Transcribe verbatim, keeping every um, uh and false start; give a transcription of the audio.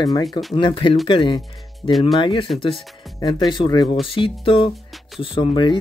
De Michael, una peluca de, del Myers. Entonces, vean, trae su rebocito, su sombrerito.